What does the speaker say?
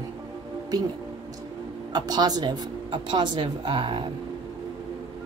Being a positive.